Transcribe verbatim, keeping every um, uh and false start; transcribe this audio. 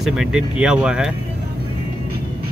से मेंटेन किया हुआ है।